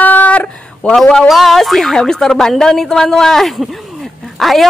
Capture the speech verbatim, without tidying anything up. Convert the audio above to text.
Wow, wow, wow, si hamster bandel nih teman-teman. Ayo.